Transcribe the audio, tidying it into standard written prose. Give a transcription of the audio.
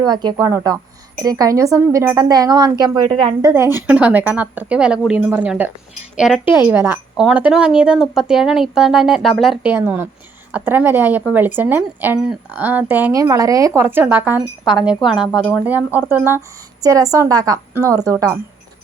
ഒഴിവാക്കിയേക്കുവാണ് കേട്ടോ. കഴിഞ്ഞ ദിവസം ബിനോട്ടൻ തേങ്ങ വാങ്ങിക്കാൻ പോയിട്ട് 2 തേങ്ങ കൊണ്ട് വന്നേ. കാരണം അത്രയ്ക്ക് വില കൂടിയെന്ന് പറഞ്ഞുകൊണ്ട് ഇരട്ടിയായി വില. ഓണത്തിന് വാങ്ങിയത് 37ആണ്, ഇപ്പം അതിന്റെ ഡബിൾ ഇരട്ടിയാന്ന് തോന്നുന്നു. അത്രയും വിലയായി. അപ്പോൾ വെളിച്ചെണ്ണയും തേങ്ങയും വളരെ കുറച്ചുണ്ടാക്കാൻ പറഞ്ഞേക്കുവാണ്. അപ്പോൾ അതുകൊണ്ട് ഞാൻ ഓർത്തു എന്നാൽ ഇച്ചിരി രസം ഉണ്ടാക്കാം എന്ന് ഓർത്തു കേട്ടോ.